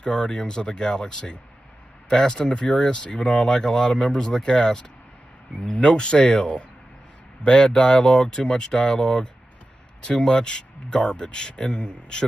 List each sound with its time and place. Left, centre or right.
0.0 s speech: left